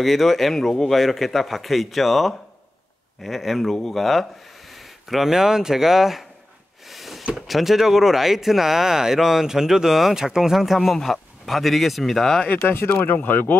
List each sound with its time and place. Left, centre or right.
0.0 s a man's voice: centre
6.9 s a sound: centre
7.3 s a man's voice: centre
12.6 s speech: left